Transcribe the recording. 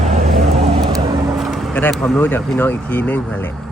ก็ได้ความรู้จากพี่น้องอีกทีนึงนั่นแหละ